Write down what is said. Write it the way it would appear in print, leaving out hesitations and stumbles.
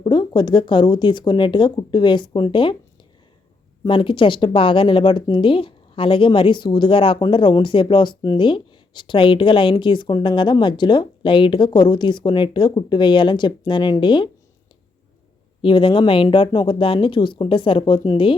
ఇప్పుడు కొద్దిగా కరువు తీసుకున్నట్టుగా కుట్టు వేసుకుంటే మనకి చెస్ట్ బాగా నిలబడుతుంది. అలాగే మరీ సూదుగా రాకుండా రౌండ్ షేప్లో వస్తుంది. స్ట్రైట్గా లైన్ గీసుకుంటాం కదా, మధ్యలో లైట్గా కరువు తీసుకున్నట్టుగా కుట్టు వేయాలని చెప్తున్నానండి. ఈ విధంగా మెయిన్ డాట్ను ఒకదాన్ని చూసుకుంటే సరిపోతుంది.